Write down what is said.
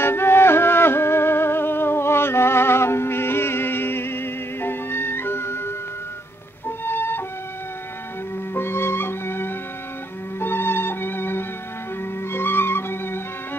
ועולמי.